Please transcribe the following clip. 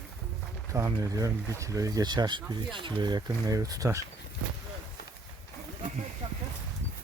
Tahmin ediyorum 1 kiloyu geçer. 1-2 kiloya yakın meyve tutar.